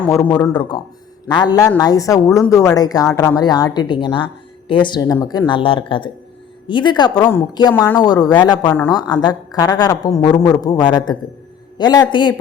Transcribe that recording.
மொறுமொறுன்னு இருக்கும். நல்லா நைஸாக உளுந்து வடைக்கு ஆட்டுற மாதிரி ஆட்டிட்டிங்கன்னா டேஸ்ட்டு நமக்கு நல்லா இருக்காது. இதுக்கப்புறம் முக்கியமான ஒரு வேலை பண்ணணும், அந்த கரகரப்பு மொறுமொறுப்பு வரத்துக்கு. எல்லாத்தையும் இப்போ.